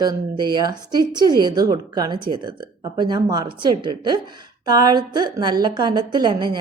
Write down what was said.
എന്ത് ചെയ്യുക, സ്റ്റിച്ച് ചെയ്ത് കൊടുക്കുകയാണ് ചെയ്തത്. അപ്പോൾ ഞാൻ മറിച്ചിട്ടിട്ട് താഴത്ത് നല്ല കനത്തിൽ തന്നെ.